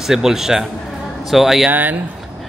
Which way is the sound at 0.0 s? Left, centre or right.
Centre.